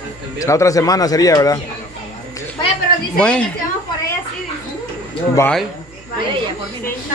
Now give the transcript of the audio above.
La otra semana sería, ¿verdad? Vaya, pero dice que si vamos por ella sí. Bye. Bye.